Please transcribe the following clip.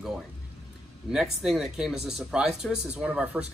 Going. Next thing that came as a surprise to us is one of our first